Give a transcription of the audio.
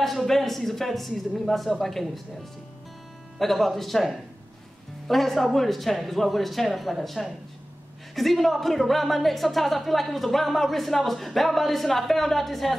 Fantasies and fantasies that me, myself, I can't even stand to see. Like I bought this chain. But I had to stop wearing this chain, because when I wear this chain, I feel like I change. Because even though I put it around my neck, sometimes I feel like it was around my wrist and I was bound by this and I found out this has